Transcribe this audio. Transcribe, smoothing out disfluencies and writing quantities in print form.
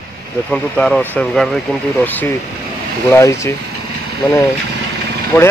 ଦେଖନ୍ତୁ, ତାର ସେଫଗାର୍ଡ଼ରେ କେମିତି ରସି ଗୋଳା ହେଇଛି, ମାନେ ବଢ଼ିଆ।